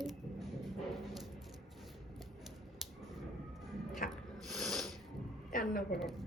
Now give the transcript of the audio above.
কান্না করো।